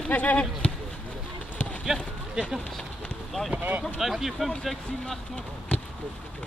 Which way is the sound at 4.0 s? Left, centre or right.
Centre.